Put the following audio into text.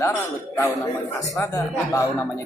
Lu tahu namanya Astrada, lu tahu namanya.